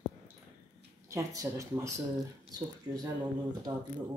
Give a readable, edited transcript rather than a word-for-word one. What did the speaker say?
Kənd çığırtması çox gözəl olur, dadlı olur.